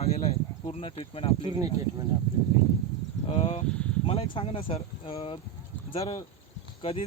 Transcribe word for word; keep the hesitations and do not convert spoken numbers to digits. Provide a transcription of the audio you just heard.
बागेला आहे, पूर्ण ट्रीटमेंट आपली. पूर्ण ट्रीटमेंट आपली. अ, मला एक सांगा ना सर, अ, जर कधी.